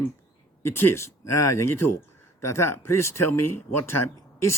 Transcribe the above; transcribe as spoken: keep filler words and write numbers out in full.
It is อ่าอย่างนี้ถูก แต่ถ้า "Please tell me what time is